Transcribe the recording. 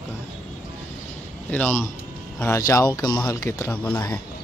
एकदम राजाओं के महल की तरह बना है।